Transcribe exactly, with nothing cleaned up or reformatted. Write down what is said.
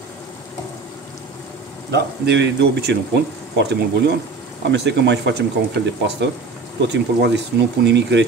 Da? De, de obicei nu pun foarte mult bulion. Amestecăm mai și facem ca un fel de pastă. Tot timpul v-am zis, nu pun nimic rece.